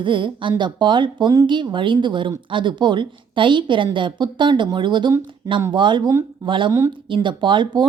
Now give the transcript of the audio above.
அந்த பால் பொங்கி வழிந்து வரும். அதுபோல் தை பிறந்த புத்தாண்டு முழுவதும் நம் வாழ்வும் வளமும் இந்த பால்.